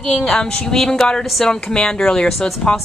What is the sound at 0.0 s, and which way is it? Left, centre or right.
Speech, left.